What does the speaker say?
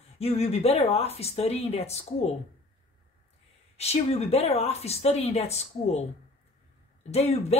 You will be better off studying at school. She will be better off studying at school. They will be